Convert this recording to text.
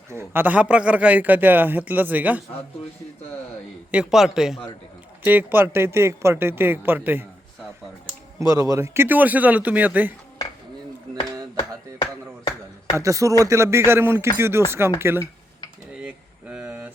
आता हा प्रकार काय का त्या ह्यातलाच आहे का? हा तुळशीचा हे. एक पार्ट आहे. पार्ट आहे हा. ते एक पार्ट आहे, ते एक पार्ट आहे, ते एक पार्ट आहे. हा, सहा पार्ट आहे. बरोबर आहे. किती वर्ष झालं तुम्ही आता? आणि 10 ते 15 वर्ष झाले. आता सुरुवातीला बिगारी म्हणून किती दिवस काम केलं? एक.